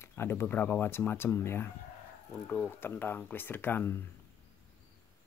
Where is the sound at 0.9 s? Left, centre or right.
Left.